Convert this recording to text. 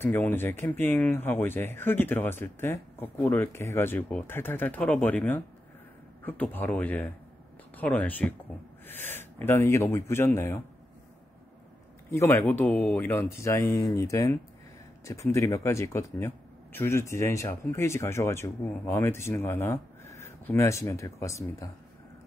같은 경우는 이제 캠핑하고 이제 흙이 들어갔을 때 거꾸로 이렇게 해가지고 탈탈탈 털어버리면 흙도 바로 이제 털어낼 수 있고, 일단은 이게 너무 이쁘지 않나요? 이거 말고도 이런 디자인이 된 제품들이 몇 가지 있거든요. 주주 디자인샵 홈페이지 가셔가지고 마음에 드시는 거 하나 구매하시면 될 것 같습니다.